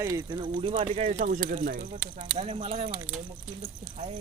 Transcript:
त्यानं उडी मारली काय सांगू शकत नाही. नाही, मला काय म्हणायचं, मग ते नक्की हाय.